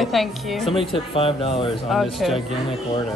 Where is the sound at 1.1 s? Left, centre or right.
Left.